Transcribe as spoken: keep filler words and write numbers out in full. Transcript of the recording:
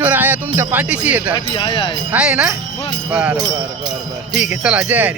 आया तुमच्या पाठीशी येतात. आहे ना? बर बर बर बर ठीक आहे, चला, जय हरी.